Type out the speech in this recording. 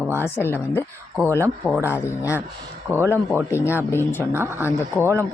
வாசலில் வந்து கோலம் போடாதீங்க. கோலம் போட்டிங்க அப்படின்னு சொன்னால் அந்த கோலம்.